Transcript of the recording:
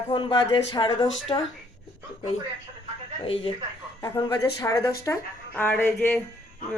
এখন বাজে 10:30। ওই যে এখন বাজে 10:30। আর এই যে।